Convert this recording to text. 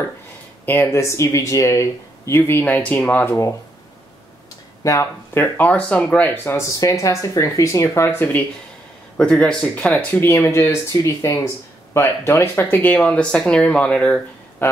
And this EVGA UV19 module. Now, there are some gripes. Now, this is fantastic for increasing your productivity with regards to kind of 2D images, 2D things, but don't expect a game on the secondary monitor.